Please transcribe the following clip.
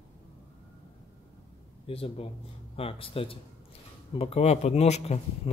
И забыл. А, кстати, боковая подножка.